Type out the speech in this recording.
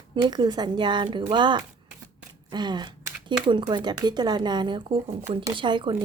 นี่คือสัญญาณหรือว่า ที่คุณควรจะพิจารณาเนื้อคู่ของคุณที่ใช่คน